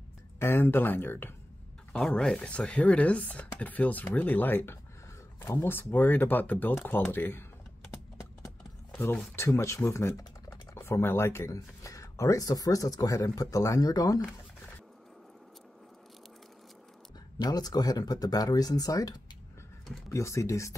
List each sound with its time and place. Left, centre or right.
0.4 s speech: left
1.9 s speech: centre
2.3 s speech: centre
9.3 s speech: left
11.5 s speech: left
17.4 s speech: left
20.1 s speech: left